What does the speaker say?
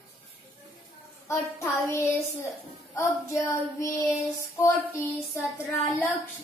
28 अब्ज 20 कोटी 17 लक्ष.